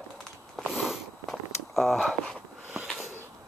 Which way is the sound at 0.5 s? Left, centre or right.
Centre.